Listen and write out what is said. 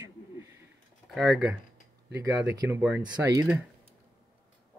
Carga ligada aqui no borne de saída.